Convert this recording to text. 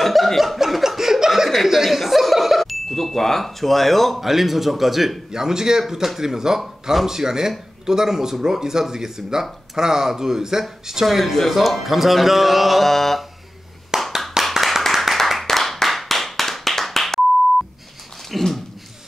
멘트가 있다니까. 구독과 좋아요, 알림 설정까지 야무지게 부탁드리면서 다음 시간에 또 다른 모습으로 인사드리겠습니다. 하나, 둘, 셋. 시청해주셔서 감사합니다. 감사합니다.